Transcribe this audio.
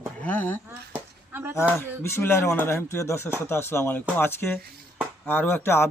হ্যাঁ। বিসমিল্লাহির রহমানির রহিম। প্রিয় দর্শক শ্রোতা, আসসালামু আলাইকুম। আজকে আরও একটা।